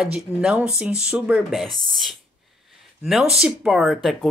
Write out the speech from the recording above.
Não se ensoberbece. Não se porta com